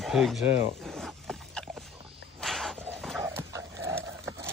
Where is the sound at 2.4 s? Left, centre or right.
Centre.